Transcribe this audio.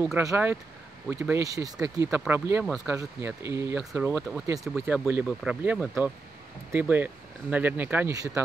Угрожает, у тебя есть какие-то проблемы, он скажет нет. И я скажу, вот если бы у тебя были бы проблемы, то ты бы наверняка не считал.